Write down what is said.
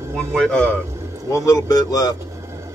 One little bit left.